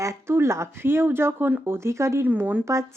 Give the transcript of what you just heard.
এত লাফিয়েও যখন অধিকারীর মন পাচ্ছে।